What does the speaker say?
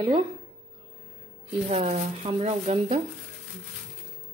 حلوة، فيها حمرا وجامده.